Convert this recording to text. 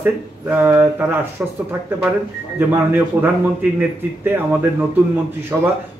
তারা আশ্বস্ত থাকতে পারেন যে মাননীয় প্রধানমন্ত্রীর নেতৃত্বে আমাদের নতুন মন্ত্রিসভা।